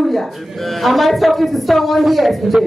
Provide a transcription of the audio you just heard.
Am I talking to someone here today?